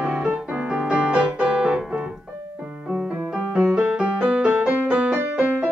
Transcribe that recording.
(no speech)